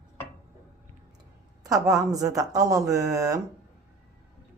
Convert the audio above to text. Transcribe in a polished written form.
Tabağımıza da alalım.